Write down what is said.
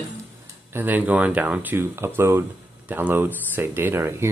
And then going down to upload, download, save data right here.